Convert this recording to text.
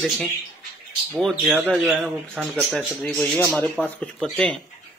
देखें बहुत ज़्यादा जो है ना वो पसंद करता है सब्जी को। ये हमारे पास कुछ पत्ते हैं।